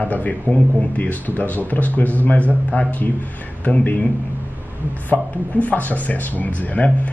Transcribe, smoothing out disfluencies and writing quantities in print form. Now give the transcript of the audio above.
Nada a ver com o contexto das outras coisas, mas está aqui também com fácil acesso, vamos dizer, né?